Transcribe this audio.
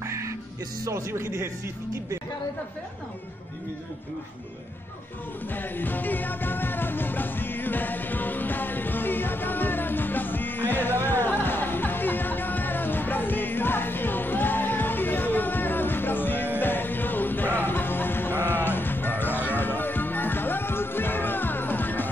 Esse solzinho aqui de Recife, que beleza. Cara, tá feia não. Diminui o pulso, moleque. E a galera no Brasil. E a galera no Brasil. Aí, galera. E a galera no Brasil. E a galera no Brasil. A galera no clima.